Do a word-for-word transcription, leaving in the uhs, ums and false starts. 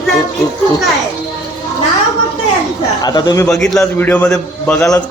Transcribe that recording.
Cook, cook, cook. काय नाव फक्त यांचं. आता तुम्ही बघितलाच व्हिडिओमध्ये, बघायलाच.